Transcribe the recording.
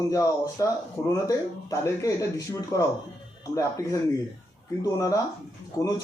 যা অবস্থা করোনাতে, তাদেরকে এটা ডিস্ট্রিবিউট করা হোক, আমরা অ্যাপ্লিকেশান নিয়ে, কিন্তু ওনারা কোনো।